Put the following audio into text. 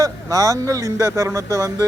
நாங்கள் இந்த தருணத்தை வந்து